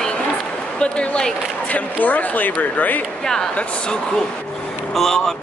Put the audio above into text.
But they're like tempura flavored, right? Yeah. That's so cool. A little